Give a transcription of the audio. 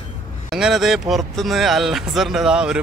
അങ്ങനെ അതേ പുറത്തുനിന്ന് അൽ നാസറിന്റെ ഒരു